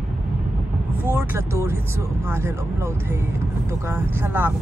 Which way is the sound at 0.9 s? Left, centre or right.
Centre.